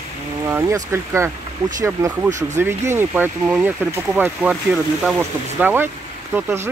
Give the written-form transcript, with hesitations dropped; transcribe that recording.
Несколько учебных высших заведений, поэтому некоторые покупают квартиры для того, чтобы сдавать, кто-то жить.